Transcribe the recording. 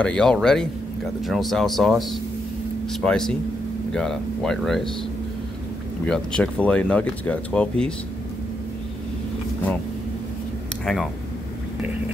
Are y'all ready? Got the General Tso sauce, spicy. We got a white rice. We got the Chick-fil-A nuggets. Got a 12-piece. Well, hang on.